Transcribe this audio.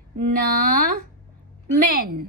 न, मेन।